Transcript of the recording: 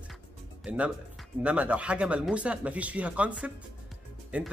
إنما لو حاجة ملموسة مفيش فيها concept، انت.